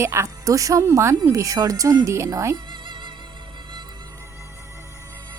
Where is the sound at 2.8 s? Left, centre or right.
Right.